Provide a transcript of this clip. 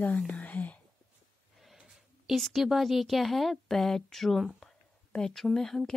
लगाना है। इसके बाद ये क्या है? बेडरूम। बेडरूम में हम क्या